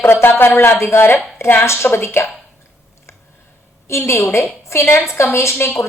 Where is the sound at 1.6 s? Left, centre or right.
Left.